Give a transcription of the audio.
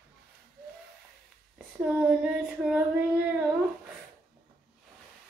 So I'm just rubbing it off.